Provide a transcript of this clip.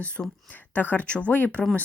Та харчової промисловості.